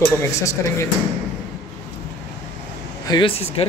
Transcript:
को हम एक्सेस करेंगे। इस घर।